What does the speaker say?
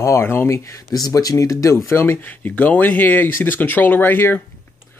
Hard, homie. This is what you need to do. Feel me? You go in here. You see this controller right here?